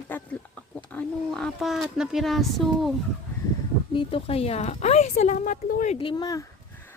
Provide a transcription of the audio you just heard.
Tatlo, ako, ano, apat na piraso. Dito kaya. Ay, salamat Lord, lima.